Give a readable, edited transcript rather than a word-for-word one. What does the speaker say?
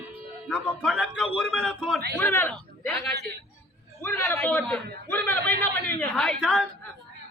நம்ம பழக்க ஊர் மேல போன். ஊர் மேல, ஊர் மேல போவது. ஊர் மேல போய் என்ன பண்ணுவீங்க? சார்.